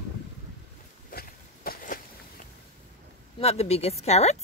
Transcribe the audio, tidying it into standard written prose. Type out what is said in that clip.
Not the biggest carrots.